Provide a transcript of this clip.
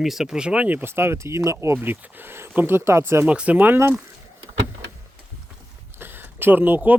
Місця проживання і поставити її на облік. Комплектація максимальна. Чорного.